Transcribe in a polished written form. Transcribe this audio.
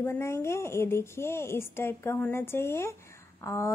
बनाएंगे। ये देखिए इस टाइप का होना चाहिए। और।